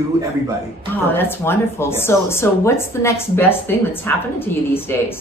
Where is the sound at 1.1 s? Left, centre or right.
Centre.